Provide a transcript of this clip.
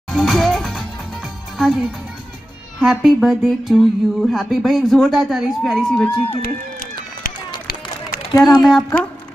DJ, हाँ जी, happy birthday to you, happy birthday. एक जोरदार ताली इस प्यारी सी बच्ची के लिए। क्या नाम है आपका?